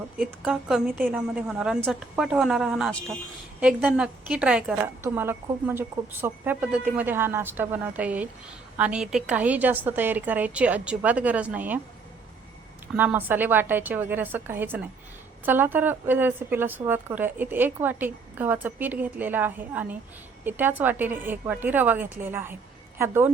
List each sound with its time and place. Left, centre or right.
0.3 s a woman's voice: centre
12.9 s a woman's voice: centre